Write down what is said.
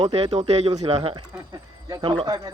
เตโตเตอยู่จั่งซี้ล่ะฮะ ทำ